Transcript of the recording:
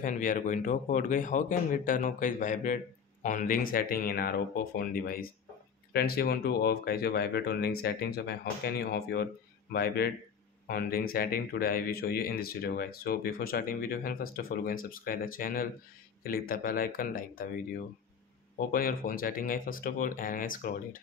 And we are going to talk about guys how can we turn off guys vibrate on ring setting in our Oppo phone device. Friends, you want to off guys your vibrate on ring setting, so how can you off your vibrate on ring setting? Today I will show you in this video guys. So before starting video, and first of all go and subscribe the channel, click the bell icon, like the video, open your phone setting guys first of all, and scroll it.